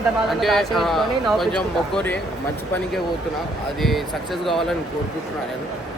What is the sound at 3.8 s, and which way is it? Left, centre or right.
Speech, centre.